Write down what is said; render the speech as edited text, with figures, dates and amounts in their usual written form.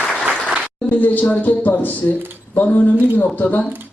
Milliyetçi Hareket Partisi bana önemli bir noktadan.